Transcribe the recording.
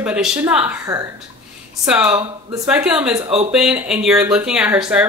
But it should not hurt. So the speculum is open and you're looking at her cervix.